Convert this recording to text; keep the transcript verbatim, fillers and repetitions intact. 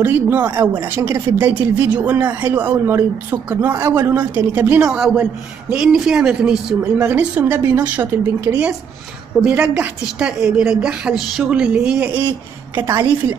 مريض نوع أول. عشان كده في بداية الفيديو قلنا حلو قوي المريض سكر نوع أول ونوع تاني. طب ليه نوع أول؟ لأن فيها مغنيسيوم، المغنيسيوم ده بينشط البنكرياس وبيرجع تشت... بيرجعها للشغل اللي هي إيه كانت عليه في.